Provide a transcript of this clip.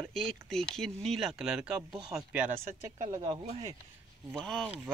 एक देखिए नीला कलर का बहुत प्यारा सा चक्का लगा हुआ है। वाह।